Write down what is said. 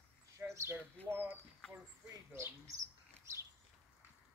Shed their blood for freedom.